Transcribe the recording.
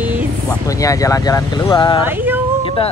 Waktunya jalan-jalan keluar. Ayo. Kita